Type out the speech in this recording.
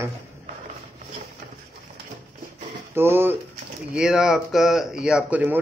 तो ये रहा आपका, ये आपको रिमोट।